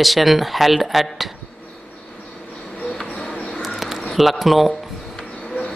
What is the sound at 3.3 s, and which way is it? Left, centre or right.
Bird, left.